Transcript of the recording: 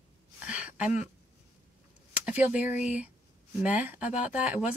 I feel very meh about that. It wasn't